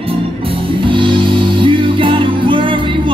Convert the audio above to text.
You gotta worry.